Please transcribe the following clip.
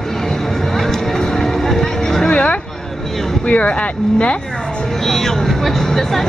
Here we are. We are at Nest.